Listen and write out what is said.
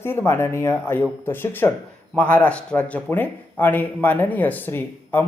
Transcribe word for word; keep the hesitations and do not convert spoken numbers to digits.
माननीय आयुक्त शिक्षण, महाराष्ट्र राज्य, पुणे आणि माननीय श्री.